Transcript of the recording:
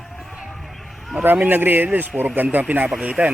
Marami nagre-reels, puro ganda ang pinapakita.